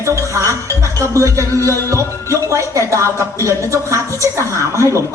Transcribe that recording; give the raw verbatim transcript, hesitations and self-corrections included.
เจ้าขาตักกระเบือยันเรือลบ ยกไว้แต่ดาวกับเดือนนะเจ้าขาที่ฉันจะหามาให้หลวง